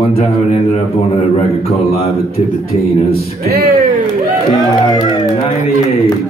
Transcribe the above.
One time it ended up on a record called Live at Tipitina's. Came out in '98.